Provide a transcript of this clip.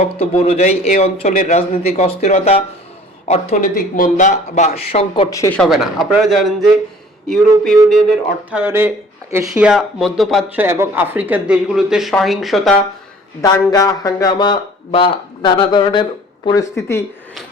বক্তব্য অনুযায়ী এই অঞ্চলের রাজনৈতিক অস্থিরতা, অর্থনৈতিক মন্দা বা সংকট শেষ হবে না। আপনারা জানেন যে ইউরোপীয় ইউনিয়নের অর্থায়নে এশিয়া, মধ্যপ্রাচ্য এবং আফ্রিকার দেশগুলোতে সহিংসতা, দাঙ্গা, হাঙ্গামা বা নানা ধরনের পরিস্থিতি